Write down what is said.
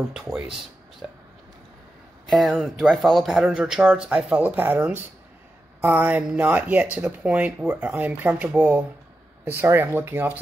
Toys. So. And do I follow patterns or charts? I follow patterns. I'm not yet to the point where I'm comfortable. Sorry, I'm looking off to